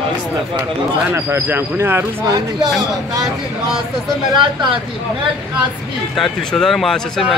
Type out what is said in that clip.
20 نفر، 15 نفر جمع کنی هر روز بندیم. تعطیل، مؤسسه ملل تعطیل، ملک غصبی. تعطیل شدن مؤسسه.